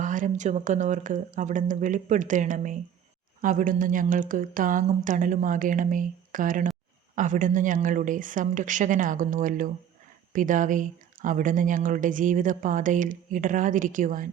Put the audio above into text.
ഭാരം ചുമക്കുന്നവർക്ക് അവിടുന്ന് വെളിപ്പെടുത്തണമേ. അവിടുന്ന് ഞങ്ങൾക്ക് താങ്ങും തണലുമാകണമേ. കാരണം അവിടുന്ന് ഞങ്ങളുടെ സംരക്ഷകനാകുന്നുവല്ലോ. പിതാവേ, അവിടുന്ന് ഞങ്ങളുടെ ജീവിതപാതയിൽ ഇടറാതിരിക്കുവാൻ.